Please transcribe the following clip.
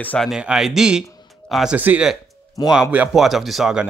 And dem ID and seh, see deh, mi waan be a part of this organization.